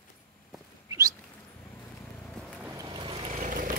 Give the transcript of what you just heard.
(no speech)